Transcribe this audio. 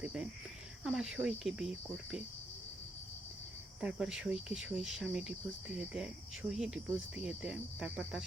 দেবে, আমার সইকে বিয়ে করবে। তারপর সইকে সইর স্বামী ডিভোর্স দিয়ে দেয়, সহি ডিভোর্স দিয়ে দেয়। তারপর তার